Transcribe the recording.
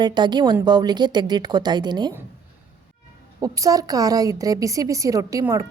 ಆಗಿ ಒಂದು ಬೌಲಿಗೆ ತೆಗೆದಿಟ್ಕೋತಾ ಇದ್ದೀನಿ. ಉಪ್ಸಾರು ಖಾರ ಇದ್ದರೆ ಬಿಸಿ ಬಿಸಿ ರೊಟ್ಟಿ.